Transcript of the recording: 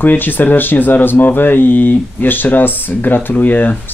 Dziękuję Ci serdecznie za rozmowę i jeszcze raz gratuluję.